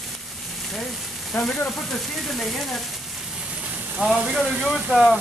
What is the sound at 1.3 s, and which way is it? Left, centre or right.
Speech, left.